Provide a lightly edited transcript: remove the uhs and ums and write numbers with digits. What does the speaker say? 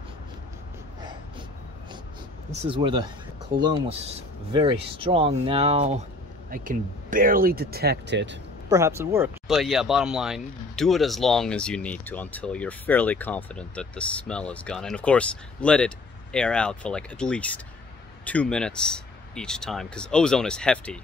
This is where the cologne was very strong. Now I can barely detect it. Perhaps it worked. But yeah, bottom line, do it as long as you need to until you're fairly confident that the smell is gone. And of course, let it air out for like at least 2 minutes each time, because ozone is hefty.